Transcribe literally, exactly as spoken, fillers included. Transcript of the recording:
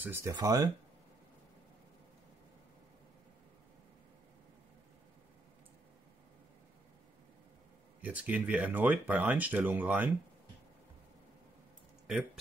Ist der Fall. Jetzt gehen wir erneut bei Einstellungen rein. App.